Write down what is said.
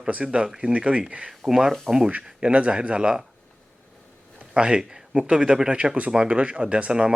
प्रसिद्ध हिंदी कवी कुमार अंबुज यांना जाहीर झाला आहे. मुक्त विद्यापीठाच्या कुसुमाग्रज अध्यासनामा.